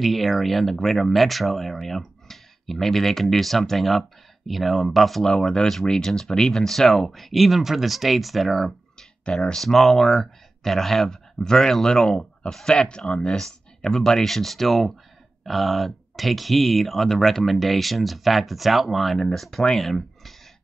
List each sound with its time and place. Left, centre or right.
0.0 s speech: centre
5.2 s speech: centre